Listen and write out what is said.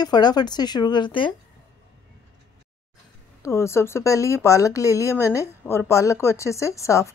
फटाफट से शुरू करते हैं। तो सबसे पहले ये पालक ले लिया मैंने और पालक को अच्छे से साफ़।